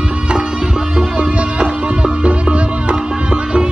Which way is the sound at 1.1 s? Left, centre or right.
Right.